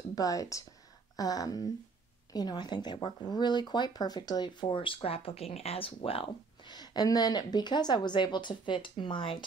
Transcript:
But, you know, I think they work really quite perfectly for scrapbooking as well. And then because I was able to fit my